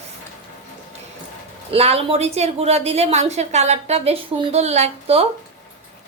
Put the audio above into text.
লাল মরিচের গুঁড়া দিলে মাংসের কালারটা বেশ সুন্দর লাগতো।